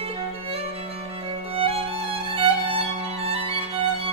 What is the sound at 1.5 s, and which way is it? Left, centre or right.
Music, right.